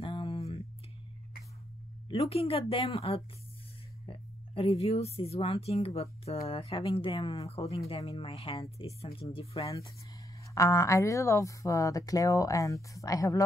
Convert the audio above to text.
Looking at them at reviews is one thing, but having them, holding them in my hand is something different. I really love the Cleo, and I have